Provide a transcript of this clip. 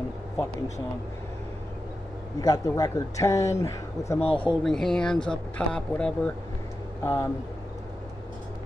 Fucking song. You got the record 10 with them all holding hands up top, whatever.